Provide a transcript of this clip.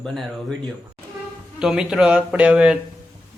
બનાવ્યો વિડીયોમાં. તો મિત્રો, આપણે હવે.